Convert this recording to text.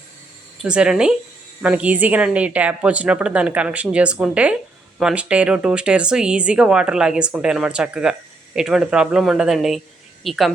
చూసారండి, మనకి ఈజీగానండి ట్యాప్ వచ్చినప్పుడు దాన్ని కనెక్షన్ చేసుకుంటే 1 స్టేరు 2 స్టేర్స్ ఈజీగా వాటర్ లాగేసుకుంటాయి అన్నమాట చక్కగా. ఎటువంటి ప్రాబ్లం ఉండదండి. ఈ.